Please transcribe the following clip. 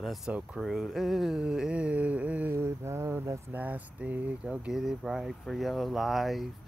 That's so crude. Ew, ew, ew, no, that's nasty. Go get it right for your life.